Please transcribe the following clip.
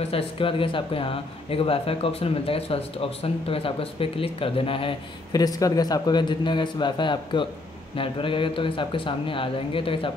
इसके बाद गाइस आपको यहाँ एक वाईफाई का ऑप्शन मिलता है, फर्स्ट ऑप्शन, तो गाइस आपको इस पर क्लिक कर देना है। फिर इसके बाद गाइस आपको जितने गाइस वाईफाई आपको नेटवर्क है तो गाइस आपके सामने आ जाएंगे। तो गाइस।